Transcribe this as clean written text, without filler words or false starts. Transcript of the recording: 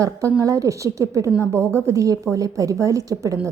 സർപ്പങ്ങളാൽ രക്ഷിക്കപ്പെടുന്ന ഭോഗവതിയെപ്പോലെ പരിപാലിക്കപ്പെടുന്നത്.